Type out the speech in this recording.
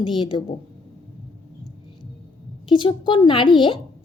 দিয়ে দেবো। কিছুক্ষণ নাড়িয়ে।